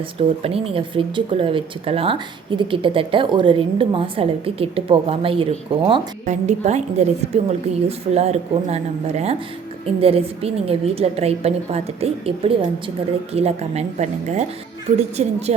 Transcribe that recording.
Store பண்ணி நீங்கள் ஃப்ரிட்ஜுக்குள்ளே வச்சுக்கலாம். இது கிட்டத்தட்ட ஒரு 2 மாதம் அளவுக்கு கெட்டு போகாமல் இருக்கும். கண்டிப்பாக இந்த ரெசிபி உங்களுக்கு யூஸ்ஃபுல்லாக இருக்கும்னு நான் நம்புகிறேன். இந்த ரெசிபி நீங்கள் வீட்டில் ட்ரை பண்ணி பார்த்துட்டு எப்படி வந்துச்சுங்கிறத கீழே கமெண்ட் பண்ணுங்கள். பிடிச்சிருந்துச்சி.